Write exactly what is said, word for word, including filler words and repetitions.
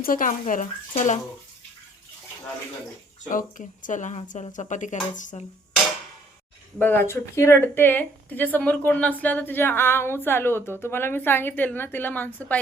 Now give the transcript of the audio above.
तुमचं काम करा, चला. झाले झाले. ओके, चला. हा, चला, चपाती करायची, चला. बघा, छुटकी रडते. तिच्या समोर कोण नसला तर तिच्या आ ऊ चालू होतो. तुम्हाला मी सांगितलेलं ना, तिला माणसं पाहिजे.